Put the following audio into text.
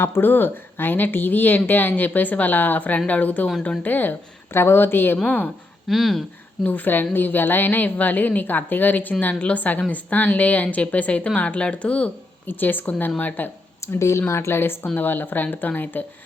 అప్పుడు ఆయన టీవీ ఏంటి అని చెప్పేసి వాళ్ళ ఫ్రెండ్ అడుగుతూ ఉంటుంటే ప్రభావతి ఏమో నువ్వు ఎలా అయినా ఇవ్వాలి, నీకు అత్తయ్యగారు ఇచ్చిన దాంట్లో సగం ఇస్తానులే అని చెప్పేసి అయితే మాట్లాడుతూ ఇచ్చేసుకుందనమాట. డీల్ మాట్లాడేసుకుంది వాళ్ళ ఫ్రెండ్తోనైతే.